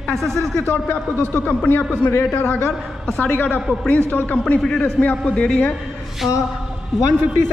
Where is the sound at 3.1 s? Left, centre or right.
Left.